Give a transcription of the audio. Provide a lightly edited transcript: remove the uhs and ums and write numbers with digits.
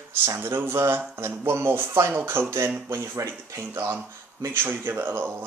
Sand it over, and then one more final coat in when you're ready to paint on. Make sure you give it a little